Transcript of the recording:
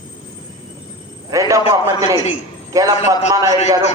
రెండవ బహుమతిని కేలం పద్మానాయుడు గారు,